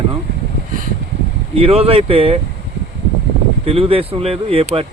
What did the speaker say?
ఈరోజైతే తెలుగుదేశం లేదు, ఏ పార్టీ.